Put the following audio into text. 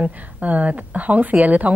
ท้องเสียหรือท้อง